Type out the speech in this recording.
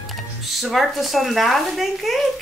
Zwarte sandalen, denk ik.